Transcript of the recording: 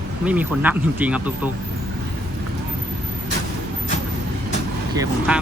ไม่มีคนนั่งจริงๆครับตุกๆ โอเคผมข้าม